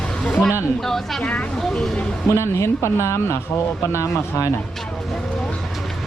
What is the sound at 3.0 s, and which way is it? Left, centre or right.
Speech, left.